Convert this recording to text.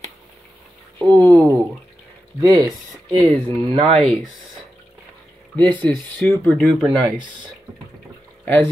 Ooh, this is nice. This is super duper nice. As